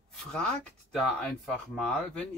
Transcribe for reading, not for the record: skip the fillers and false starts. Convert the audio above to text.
Fragt da einfach mal, wenn